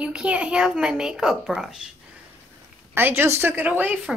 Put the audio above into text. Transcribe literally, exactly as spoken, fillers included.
You can't have my makeup brush. I just took it away from